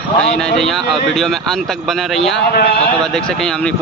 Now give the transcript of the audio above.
कहीं ना जइया और वीडियो में अंत तक बने रहिया। ओकर बाद देख सके हमनी।